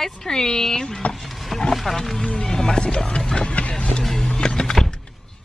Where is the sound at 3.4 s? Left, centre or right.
Left.